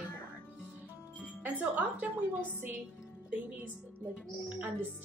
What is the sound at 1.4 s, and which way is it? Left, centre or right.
A woman's voice, right.